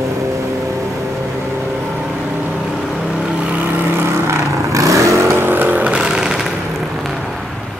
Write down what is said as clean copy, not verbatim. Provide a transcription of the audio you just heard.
(no speech)